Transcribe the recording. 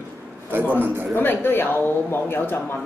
第二個問題咧，咁亦都有網友就問。